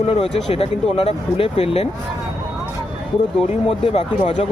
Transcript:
রয়েছে সেটা কিন্তু ওনারা খুলে ফেললেন। পুরো দড়ির মধ্যে বাকি ধ্বজা।